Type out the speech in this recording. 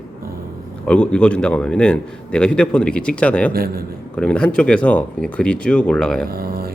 읽어준다고 하면은 내가 휴대폰을 이렇게 찍잖아요. 네네네. 그러면 한쪽에서 그냥 글이 쭉 올라가요. 아,